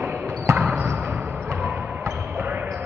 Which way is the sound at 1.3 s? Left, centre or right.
Right.